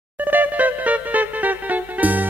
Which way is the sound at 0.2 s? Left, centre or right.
Right.